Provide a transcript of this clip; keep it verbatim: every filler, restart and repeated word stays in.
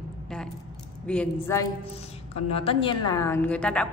Đấy, viền dây. Còn uh, tất nhiên là người ta đã